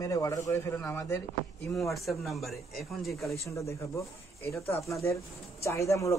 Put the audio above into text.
মেরে অর্ডার করে ফেলুন আমাদের ইমো হোয়াটসঅ্যাপ নাম্বারে। এখন যে কালেকশনটা দেখাবো এটা তো আপনাদের চাহিদামূলক।